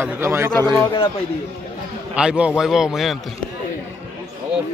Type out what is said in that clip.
Yo creo que me voy a quedar perdido. Ahí voy, mi gente.